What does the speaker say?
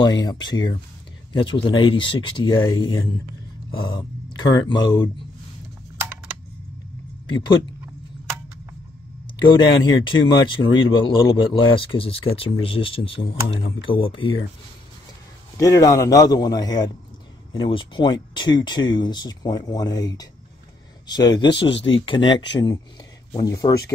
Amps here. That's with an 8060A in current mode. If you go down here too much, it's going to read about a little bit less because it's got some resistance in line. I'm going to go up here. I did it on another one I had, and it was 0.22. This is 0.18. So this is the connection when you first get.